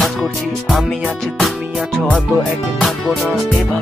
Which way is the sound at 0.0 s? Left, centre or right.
Centre.